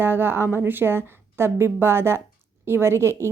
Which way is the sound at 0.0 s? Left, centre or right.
Right.